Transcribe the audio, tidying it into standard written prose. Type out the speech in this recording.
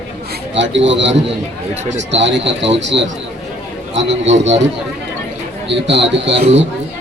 RDO గారు, స్థానిక councillor Anand Goud గారు, మిగతా అధికారులు.